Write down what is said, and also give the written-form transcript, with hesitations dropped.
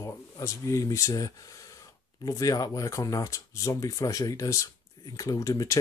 As you hear me say, love the artwork on that. Zombie Flesh Eaters, including my